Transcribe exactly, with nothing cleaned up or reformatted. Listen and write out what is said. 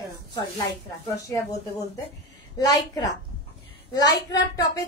Sorry Lycra, ক্রোশিয়া বলতে বলতে Lycra, লাইক্রার টপে।